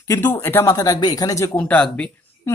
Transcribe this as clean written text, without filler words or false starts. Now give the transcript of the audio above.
কিন্তু এটা মাথায় রাখবে, এখানে যে কোণটা আঁকবে,